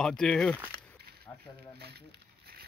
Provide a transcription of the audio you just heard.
Oh, dude. I said it, I meant it.